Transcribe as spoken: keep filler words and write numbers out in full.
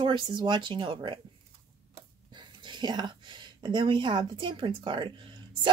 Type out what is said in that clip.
Source is watching over it. Yeah. And then we have the Temperance card. So